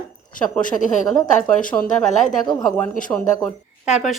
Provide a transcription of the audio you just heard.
সব প্রসাদই হয়ে গেলো। তারপরে সন্ধ্যাবেলায় দেখো ভগবানকে সন্ধ্যা তারপর।